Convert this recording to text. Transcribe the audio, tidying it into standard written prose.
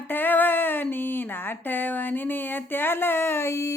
आठवणीन आठवणीन येत्यालई.